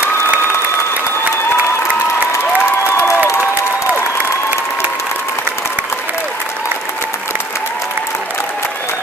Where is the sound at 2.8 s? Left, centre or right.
Left.